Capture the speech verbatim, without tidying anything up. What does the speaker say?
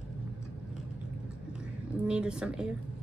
Needed some air.